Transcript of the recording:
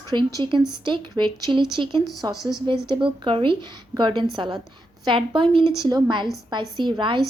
Cream chicken steak, red chilli chicken, sausage vegetable curry, garden salad. Fat boy মিলে ছিল mild spicy rice.